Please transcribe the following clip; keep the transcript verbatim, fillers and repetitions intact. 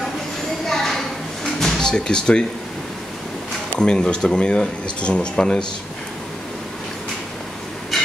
Sí, aquí estoy comiendo esta comida. Estos son los panes.